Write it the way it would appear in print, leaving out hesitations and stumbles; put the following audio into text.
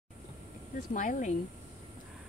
He's smiling.